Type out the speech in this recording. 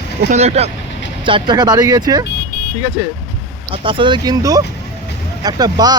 ওখানে একটা চার চাকা দাঁড়িয়ে গিয়েছে, ঠিক আছে। আর তার সাথে কিন্তু একটা বাস।